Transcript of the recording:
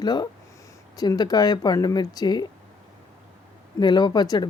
చింతకాయ పండుమిర్చి నిలవ పచ్చడి.